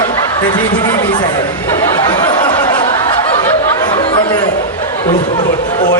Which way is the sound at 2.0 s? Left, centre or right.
Centre.